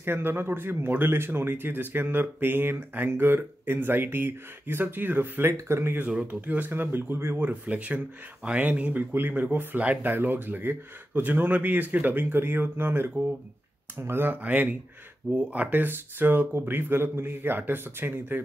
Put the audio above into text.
इसके अंदर ना थोड़ी सी मॉड्यूलेशन होनी चाहिए जिसके अंदर pen, anger, anxiety, ये सब चीज़ रिफ्लेक्ट करने की ज़रूरत होती है और इसके अंदर बिल्कुल भी वो रिफ्लेक्शन आया नहीं, बिल्कुल ही मेरे को फ्लैट डायलॉग्स लगे। तो जिन्होंने भी इसकी डबिंग करी है उतना मेरे को मज़ा आया नहीं। वो आर्टिस्ट को ब्रीफ गलत मिली कि आर्टिस्ट अच्छे नहीं थे।